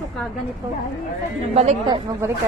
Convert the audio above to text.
Ka ganito. Balik tayo, magbalik tayo.